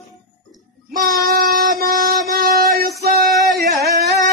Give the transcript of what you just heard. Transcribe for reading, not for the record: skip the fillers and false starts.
ما يصير.